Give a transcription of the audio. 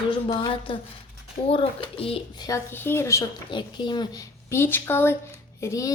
Дуже багато курок і всяких іграшок, якими пічкали.